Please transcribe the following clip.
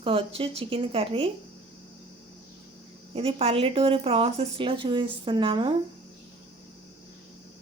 చేసుకోవచ్చు chicken curry. ఇది పల్లెటూరి ప్రాసెస్లో చూపిస్తున్నాము.